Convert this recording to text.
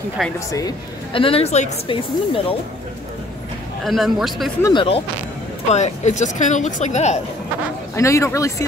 Can kind of see. And then there's like space in the middle, and then more space in the middle, but it just kind of looks like that. I know you don't really see